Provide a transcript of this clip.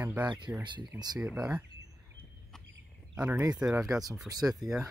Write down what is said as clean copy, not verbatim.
And back here so you can see it better. Underneath it, I've got some forsythia.